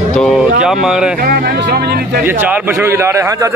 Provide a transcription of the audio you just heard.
तो क्या मांग रहे हैं? ये चार बछड़ों की लाट है। हाँ चाचा।